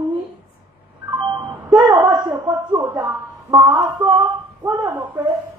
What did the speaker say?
Yín. Téèyàn bá ṣe nǹkan tí ò dáa, màá sọ kó lè mọ̀ pé.